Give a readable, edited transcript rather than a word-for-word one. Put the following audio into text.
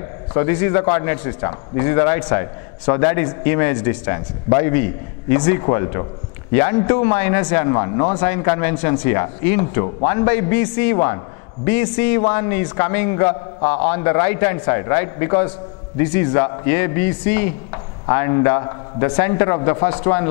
So this is the coordinate system. This is the right side. So that is image distance by V is equal to N2 minus N1, no sign conventions here, into 1 by BC1. BC1 is coming on the right hand side, right? Because this is ABC and the center of the first one